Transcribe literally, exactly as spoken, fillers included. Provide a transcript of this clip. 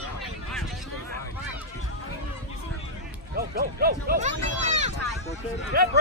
Go, go, go, go. Get.